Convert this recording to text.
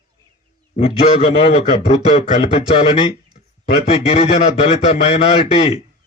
ఉద్యోగమో ఒక భృతో కల్పించాలని, ప్రతి గిరిజన దళిత మైనారిటీ.